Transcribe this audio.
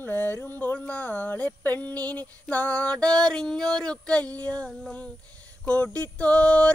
ഉണരുമ്പോൾ നാളെ പെണ്ണിന് നാടറിഞ്ഞൊരു കല്യാണം കൊടിത്തോര.